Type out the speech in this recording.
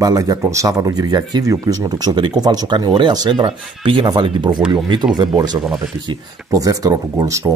Μπάλα για τον Σάββατο Κυριακίδη, ο οποίος με το εξωτερικό φάλτσο κάνει ωραία σέντρα, πήγε να βάλει την προβολή ο Μήτρου, δεν μπόρεσε εδώ να πετύχει το δεύτερο του γκολ στο